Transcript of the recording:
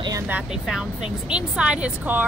And that they found things inside his car.